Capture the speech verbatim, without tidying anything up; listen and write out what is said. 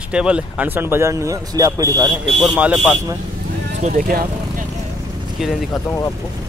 Stable है, अनसन बाजार नहीं है इसलिए आपको दिखा रहे हैं। एक और माल है पास में, इसको देखें आप, इसकी रेंज दिखाता हूँ आपको।